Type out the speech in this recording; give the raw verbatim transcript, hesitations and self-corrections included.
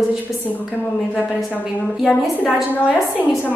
Tipo assim, qualquer momento vai aparecer alguém. E a minha cidade não é assim, isso é